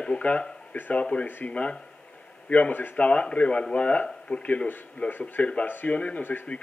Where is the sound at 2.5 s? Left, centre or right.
Left.